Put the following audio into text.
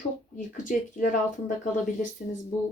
Çok yıkıcı etkiler altında kalabilirsiniz. Bu